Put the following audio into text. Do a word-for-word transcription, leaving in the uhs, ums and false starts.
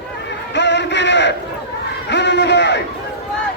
Dordine, Lulubai.